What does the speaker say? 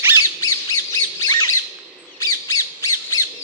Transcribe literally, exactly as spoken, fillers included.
(no speech)